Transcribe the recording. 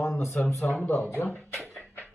Soğanla sarımsağımı da alacağım.